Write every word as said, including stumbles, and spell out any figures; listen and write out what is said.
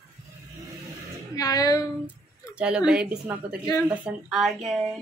चलो भाई, बिस्मा को तो गिफ्ट पसंद आ गया है।